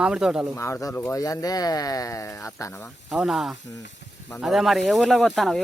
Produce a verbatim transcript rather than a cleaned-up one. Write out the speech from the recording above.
మామిడి తోటలు. మామిడి తోటలు కోయందే వస్తానమా. అవునా? అదే మరి ఏ ఊర్లోకి వస్తాను?